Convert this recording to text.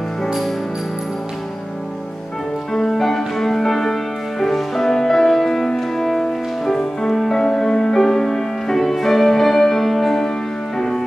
(no speech)